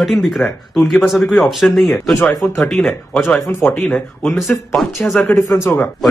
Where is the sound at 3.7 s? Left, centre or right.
Centre.